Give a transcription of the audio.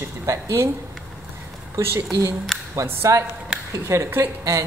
Shift it back in, push it in one side, click here to click, and